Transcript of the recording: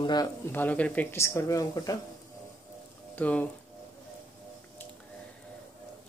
তোমরা ভালো করে প্র্যাকটিস করবে অঙ্কটা। তো।